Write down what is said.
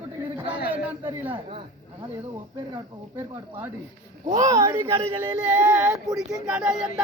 இருக்காங்க என்னன்னு தெரியல. அதனால ஏதோ ஒப்பேர்பாடு பாடி. கோடி கடைகளிலே குடிக்கும் கடை எந்த.